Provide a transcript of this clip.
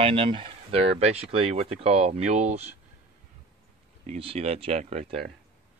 Them. They're basically what they call mules. You can see that jack right there.